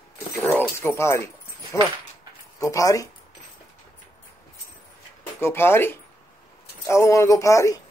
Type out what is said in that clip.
Good girl, let's go potty. Come on. Go potty. Go potty. Ella want to go potty?